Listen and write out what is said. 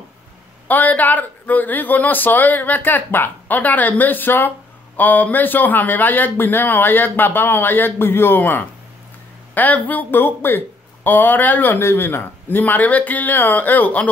Ọ da ri igho nọ sọ bhe ẹkẹkpa, ọ da rẹ make sure, ọ make sure ohanmhẹn bha ye gbe inẹ mhan, bha ye gbe aba mhan, bha ye gbe ibhio mhan. Every ukpe ukpe, ọ rẹ lu ọne emhin na, ni ma re bhe ki lẹn, ọnọ.